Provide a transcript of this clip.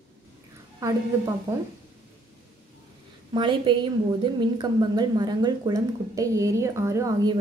அடுத்தது பார்ப்போம். மழை பெய்யும் போது மின்கம்பங்கள், மரங்கள், குளம், குட்டை, ஏரி, ஆறு ஆகியவற்றில்.